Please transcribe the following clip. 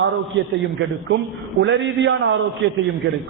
ஆரோக்கியத்தையும் கெடுக்கும், உள ரீதியான ஆரோக்கியத்தையும் கெடுக்கும்.